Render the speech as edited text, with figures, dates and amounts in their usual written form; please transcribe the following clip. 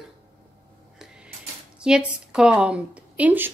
Jetzt kommt in